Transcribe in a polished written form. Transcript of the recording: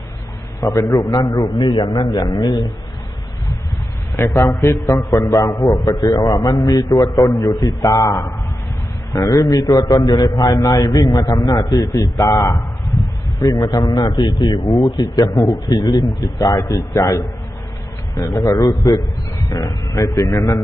ว่าเป็นรูปนั้นรูปนี้อย่างนั้นอย่างนี้ ไอ้ความคิดของคนบางพวกก็ถือเอาว่ามันมีตัวตนอยู่ที่ตา หรือมีตัวตนอยู่ในภายในวิ่งมาทำหน้าที่ที่ตา วิ่งมาทำหน้าที่ที่หูที่จมูกที่ลิ้นที่กายที่ใจ แล้วก็รู้สึก ในสิ่งนั้น